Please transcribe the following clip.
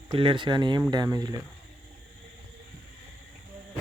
Pillars కానీ ఏం damage లేవు.